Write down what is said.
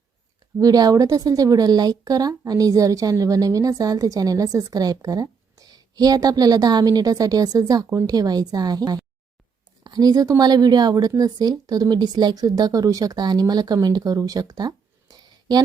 Video आवडत असेल तर व्हिडिओ लाईक करा आणि जर चॅनलवर नवीन असाल तर चॅनलला सबस्क्राईब करा. हे आता आपल्याला 10 मिनिटासाठी असं झाकून ठेवायचं आहे. आणि जर तुम्हाला व्हिडिओ आवडत नसेल तर तुम्ही डिसलाईकसुद्धा करू शकता आणि मला कमेंट करू शकता.